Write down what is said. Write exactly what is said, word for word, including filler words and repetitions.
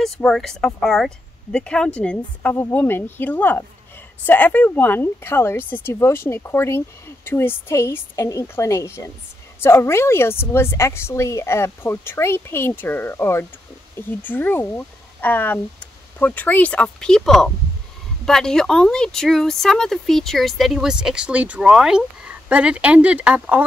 His works of art the countenance of a woman he loved. So everyone colors his devotion according to his taste and inclinations. So Aurelius was actually a portrait painter, or he drew um, portraits of people, but he only drew some of the features that he was actually drawing, but it ended up always